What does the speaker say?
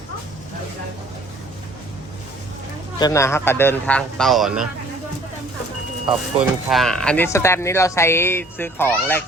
ເຈົ້າໜ້າເຮົາກໍเดินทางต่อนะ ขอบคุณค่ะ อันนี้สแตมป์นี้เราใช้ซื้อของแลก